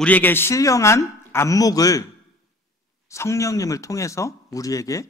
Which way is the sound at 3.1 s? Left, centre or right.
Left.